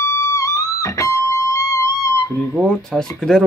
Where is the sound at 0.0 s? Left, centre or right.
Left.